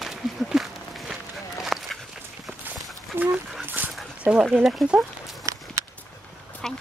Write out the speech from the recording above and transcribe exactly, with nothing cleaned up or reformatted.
So what are you looking for?